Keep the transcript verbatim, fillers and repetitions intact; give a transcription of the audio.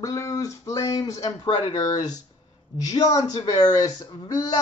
Blues, Flames, and Predators. John Tavares, Vlad.